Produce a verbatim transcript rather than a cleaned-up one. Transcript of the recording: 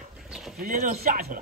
直接就下去了。